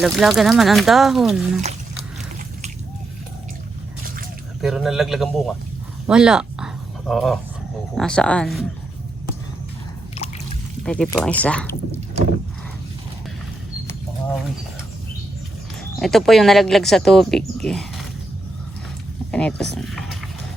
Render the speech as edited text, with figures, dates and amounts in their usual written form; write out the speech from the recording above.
Laglagan naman ang dahon. Pero nalaglag ang bunga. Wala. Oo. Nasaan? Pwede po isa. Pangawit. Ito po yung nalaglag sa tubig. Ganito.